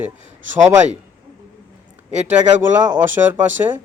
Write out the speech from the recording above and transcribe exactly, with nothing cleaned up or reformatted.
সবাই এই টাকাগুলা অসহায়ের পাশে।